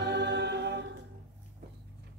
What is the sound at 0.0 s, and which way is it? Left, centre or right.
A capella, right.